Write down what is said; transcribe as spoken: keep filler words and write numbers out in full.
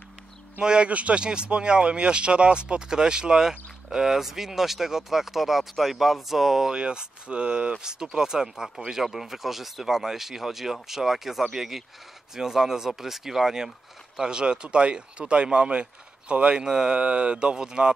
No jak już wcześniej wspomniałem, jeszcze raz podkreślę, zwinność tego traktora tutaj bardzo jest w stu procentach, powiedziałbym, wykorzystywana, jeśli chodzi o wszelakie zabiegi związane z opryskiwaniem. Także tutaj, tutaj mamy kolejny dowód na